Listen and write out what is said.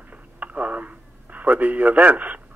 for the events.